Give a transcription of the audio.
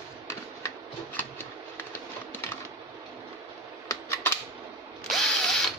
(no speech)